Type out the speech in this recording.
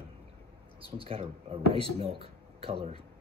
This one's got a rice milk color.